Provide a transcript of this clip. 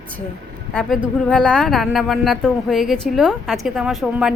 তারপরে দুপুরবেলা রান্না বান্না তো হয়ে গেছিলো। আজকে তো আমার সোমবার।